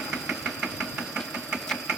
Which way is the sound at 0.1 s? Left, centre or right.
Centre.